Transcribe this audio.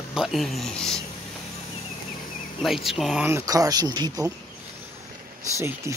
Button and these lights go on to caution people. Safety.